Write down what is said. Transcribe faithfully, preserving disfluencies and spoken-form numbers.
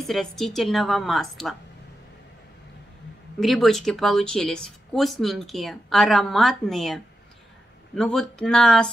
Растительного масла. Грибочки получились вкусненькие, ароматные. Ну вот на